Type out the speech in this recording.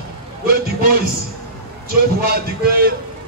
Yóò di boys tí ó fi wá di pé.